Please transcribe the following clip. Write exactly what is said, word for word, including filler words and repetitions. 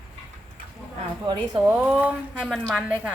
อ่าถั่วลิสงให้มันมันเลยค่ะ